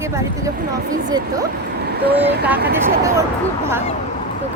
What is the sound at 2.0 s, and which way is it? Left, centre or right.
Speech, right.